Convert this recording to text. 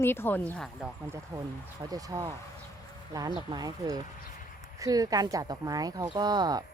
นี้ทนค่ะ ดอกมันจะทนเขาจะชอบ ร้านดอกไม้คือการจัดดอกไม้เขาก็